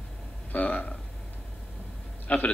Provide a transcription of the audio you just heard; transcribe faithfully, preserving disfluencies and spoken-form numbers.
فقفلت.